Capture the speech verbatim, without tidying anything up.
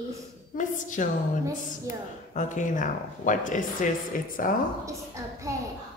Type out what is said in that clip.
Miss Jones. Miss Jones. Okay, now, what is this? It's a? It's a pen.